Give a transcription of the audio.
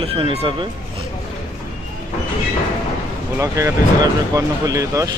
হিসাবে ভোলা খেয়া থেকে ছেড়ে আসবে কর্ণফুলী 10।